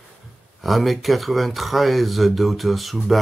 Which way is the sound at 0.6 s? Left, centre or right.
Centre.